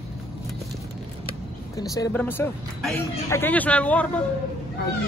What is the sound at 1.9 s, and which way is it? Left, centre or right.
Speech, centre.